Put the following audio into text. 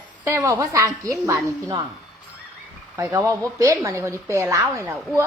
แต่เว้าภาษาอังกฤษบาดนี้พี่น้อง ข่อยก็เว้าบ่เป็น บาดนี้ข่อยสิแปลลาวนี่ล่ะ อ้